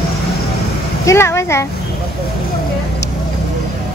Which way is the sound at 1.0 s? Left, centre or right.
Centre.